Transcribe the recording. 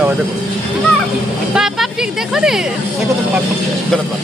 पापा पिग देखो रे। देखो तो गलत बात।